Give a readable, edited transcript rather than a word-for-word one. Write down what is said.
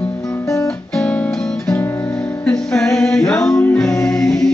The fair young maid.